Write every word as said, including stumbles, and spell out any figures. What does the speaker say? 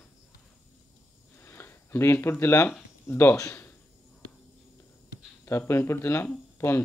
আমরা ইনপুট দিলাম দশ, তারপর ইনপুট দিলাম পঞ্চাশ।